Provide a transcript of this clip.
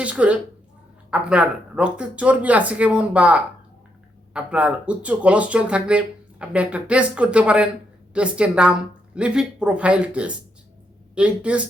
বিশেষ করে আপনার রক্তের চর্বি আছে কেমন বা আপনার উচ্চ কোলেস্ট্রল থাকলে আপনি একটা টেস্ট করতে পারেন। টেস্টের নাম lipid profile test. এই টেস্ট।